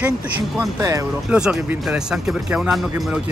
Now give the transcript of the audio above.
150 euro. Lo so che vi interessa, anche perché è un anno che me lo